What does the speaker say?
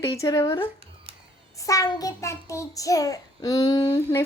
Teacher ఎవరు? సంగీత teacher. నీ.